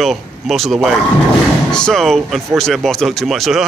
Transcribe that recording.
Most of the way. So, unfortunately, that ball's still hooked too much. So he'll